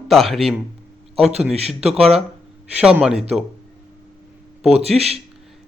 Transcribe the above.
তাহরিম, অর্থ নিষিদ্ধ করা, সম্মানিত। 25।